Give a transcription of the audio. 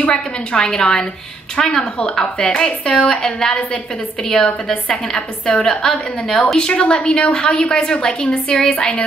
Recommend trying it on, trying on the whole outfit. All right, so that is it for this video for the second episode of In the Know. Be sure to let me know how you guys are liking the series. I know